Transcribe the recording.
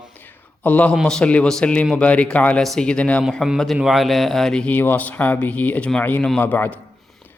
അല്ലാഹുമ്മ സ്വല്ലി വസല്ലിം വബാരിക് അലാ സയ്യിദിന മുഹമ്മദിൻ വഅലാ ആലിഹി വഅസ്ഹാബിഹി അജ്മഈൻ. അമ്മാ ബഅദ്.